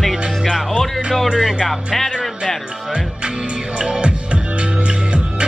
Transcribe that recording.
Nigga just got older and older and got badder and badder, son.